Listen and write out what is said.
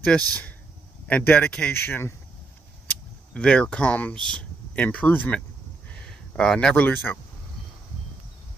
Practice and dedication, there comes improvement. Never lose hope.